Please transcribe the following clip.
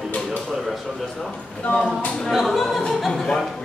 Below. You saw the restaurant just now? No. One.